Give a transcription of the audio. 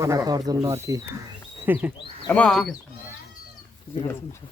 খানা খাওয়ার জন্য আর কি। ঠিক আছে।